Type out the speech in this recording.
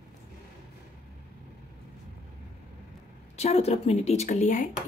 चारों तरफ मैंने टीच कर लिया है।